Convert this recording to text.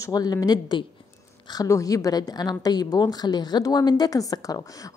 شغل مندي، خلوه يبرد. أنا نطيبو نخليه غدوه من داك نسكرو.